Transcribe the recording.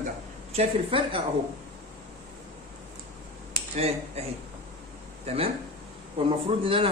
ده. شايف الفرق اهو، اهي تمام. والمفروض ان أنا.